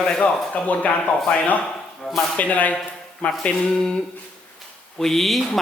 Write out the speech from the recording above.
อะไรก็กระบวนการต่อไปเนาะหมักเป็นอะไร หมักเป็น ปุ๋ยหมัก